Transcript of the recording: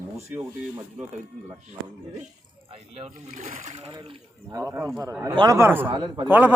మూసి ఒకటి మధ్యలో తగ్గుతుంది 1.5 లక్షలు. కోలపార.